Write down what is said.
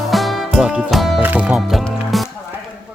รอติดตามไปพร้อมๆ กัน